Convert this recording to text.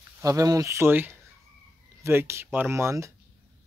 Avem un soi vechi, marmand.